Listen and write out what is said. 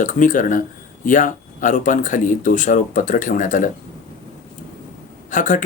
जखमी करणं या आरोपांखाली दोषारोपपत्र ठेवण्यात आलं. हा खटला.